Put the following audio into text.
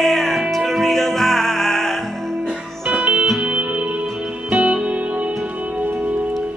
To realize.